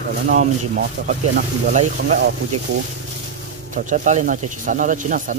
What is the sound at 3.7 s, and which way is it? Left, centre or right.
Speech, right.